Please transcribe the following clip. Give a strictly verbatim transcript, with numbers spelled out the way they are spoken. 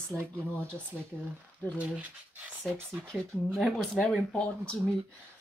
Like, you know, just like a little sexy kitten. That was very important to me.